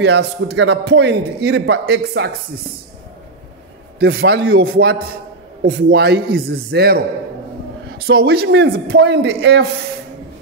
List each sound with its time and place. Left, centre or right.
0.0 s speech: right
4.0 s a man's voice: right
8.1 s a man's voice: right